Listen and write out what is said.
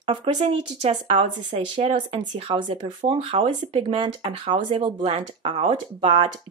Of course, I need to test out these eyeshadows and see how they perform, how is the pigment and how they will blend out, but